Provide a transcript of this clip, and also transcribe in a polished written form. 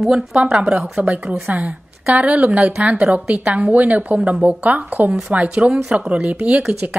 4563គ្រួសារ។ ការរើលំនៅឋានទៅរកទីតាំងមួយនៅភូមិដំបូកកោះ ឃុំស្វាយជ្រុំ ស្រុករលាប្អៀរ គឺជា